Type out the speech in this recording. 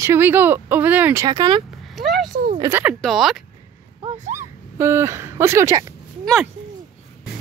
Should we go over there and check on him? Is that a dog? Let's go check. Come on.